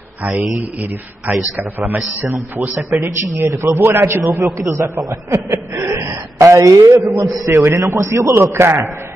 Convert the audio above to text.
Aí os caras falaram, mas se você não for, você vai perder dinheiro. Ele falou, vou orar de novo, ver o que Deus vai falar. Aí o que aconteceu? Ele não conseguiu colocar.